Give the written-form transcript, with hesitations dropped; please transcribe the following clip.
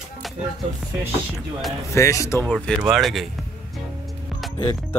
फिर तो फिश जो है फिश तो वो फिर बढ़ गई। एक।